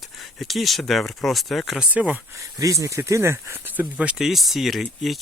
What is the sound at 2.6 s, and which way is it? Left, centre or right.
Speech, right.